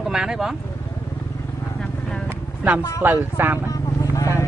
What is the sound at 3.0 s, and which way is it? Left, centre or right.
Speech, right.